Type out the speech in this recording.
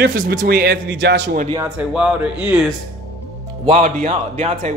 Difference between Anthony Joshua and Deontay Wilder is, while Deontay